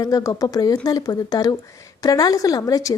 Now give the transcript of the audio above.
గొప్ప ప్రయోజనాలు పొందుతారు. ప్రణాళికలు అమలు.